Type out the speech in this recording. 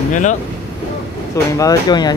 Mienh aqv. Zuqc mingh maaih juang nyanc.